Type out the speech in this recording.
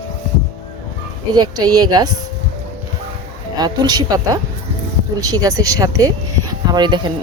এই যে একটা ইয়ে গাছ, তুলসী পাতা, তুলসী গাছের সাথে আবার এই দেখেন।